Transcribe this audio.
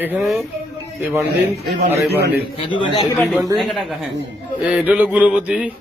এখানে এই বান্ডিল আর এই বান্ডিল, এই দুই বান্ডিল। এটা হলো গুণবতী।